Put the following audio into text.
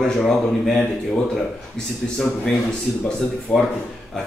Regional da Unimed, que é outra instituição que vem investindo bastante forte.